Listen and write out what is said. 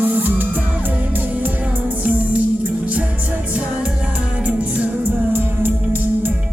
Don't leave me alone, so we go cha cha cha like a.